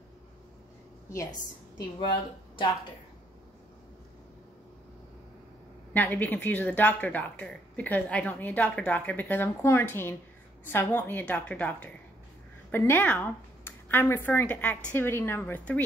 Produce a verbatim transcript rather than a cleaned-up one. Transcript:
Yes, the rug doctor. Not to be confused with a doctor doctor, because I don't need a doctor doctor because I'm quarantined, so I won't need a doctor doctor. But now I'm referring to activity number three.